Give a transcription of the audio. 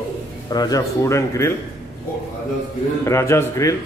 Raja Food and Grill. Raja's Grill.